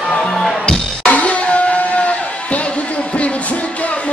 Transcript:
Yeah! Thank you, good people. Drink up.